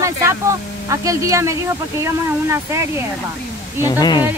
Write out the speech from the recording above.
El sapo aquel día me dijo porque íbamos en una serie, va. Y entonces